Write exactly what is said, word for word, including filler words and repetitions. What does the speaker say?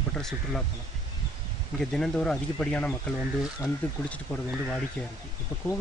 பெற்ற சுற்றுலாத்தலம். இங்கே தினந்தோறும் அதிகப்படியான மக்கள் வந்து வந்து குளிச்சுட்டு போகிறது வந்து வாடிக்கையாக இருக்குது. இப்போ கோவிட்.